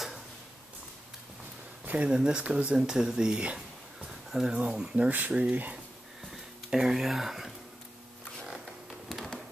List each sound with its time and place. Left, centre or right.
1.9 s speech: right
2.1 s speech: centre
6.3 s a sound: centre